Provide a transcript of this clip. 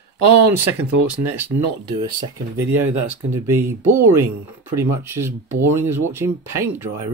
On second thoughts, let's not do a second video. That's going to be boring, pretty much as boring as watching paint dry,